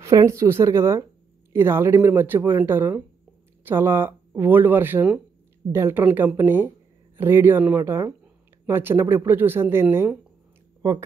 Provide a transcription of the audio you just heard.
Friends చూసారు కదా, ఇది ఆల్రెడీ మీరు మర్చిపోయి ఉంటారు. చాలా old version Deltron company radio అన్నమాట. నా చిన్నప్పుడు ఎప్పుడో చూశాను దీన్ని. ఒక